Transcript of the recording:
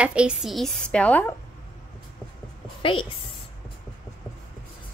F-A-C-E spell out? Face.